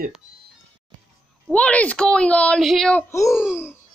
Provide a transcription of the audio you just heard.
What is going on here?